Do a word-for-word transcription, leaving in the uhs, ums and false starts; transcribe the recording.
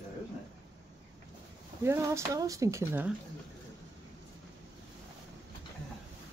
There, isn't it? Yeah, I was, I was thinking that.